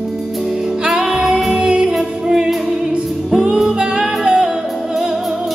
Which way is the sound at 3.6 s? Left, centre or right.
Centre.